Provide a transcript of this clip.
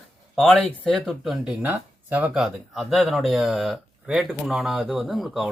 பாலை சேர்த்து விட்டு வந்துட்டிங்கன்னா செவக்காதுங்க. அதுதான் இதனுடைய ரேட்டுக்கு உண்டான இது வந்து உங்களுக்கு.